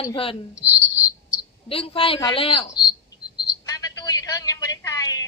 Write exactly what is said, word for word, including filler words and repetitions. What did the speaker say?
เพิ่น ดึงไฟเขาแล้ว บานประตูอยู่เทิงยังบ่ได้ใส่